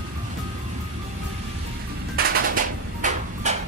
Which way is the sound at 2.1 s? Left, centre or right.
Right.